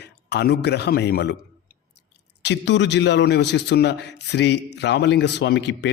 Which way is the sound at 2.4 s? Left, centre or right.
Left.